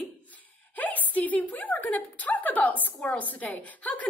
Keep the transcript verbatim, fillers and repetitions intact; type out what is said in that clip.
Hey, Stevie, we were gonna talk about squirrels today. How can